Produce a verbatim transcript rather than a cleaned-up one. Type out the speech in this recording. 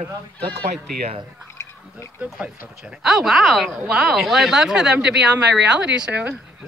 They're quite the, uh, they're, they're quite photogenic. Oh, wow. Wow. Well, I'd love for them to be on my reality show.